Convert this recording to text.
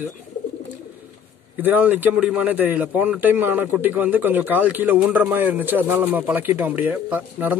இதனால நிற்க முடியுமானே தெரியல. போன டைம் ஆன குட்டிக்கு வந்து கொஞ்சம் கால் கீழே ஊன்ற மாதிரி இருந்துச்சு. அதனால நம்ம பழக்கிட்டோம். அப்படியே நடந்து.